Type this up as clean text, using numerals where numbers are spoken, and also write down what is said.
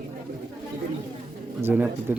जुन्या पद्धती.